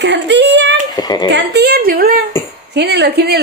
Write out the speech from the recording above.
Gantian, gantian diulang. Gini loh, gini.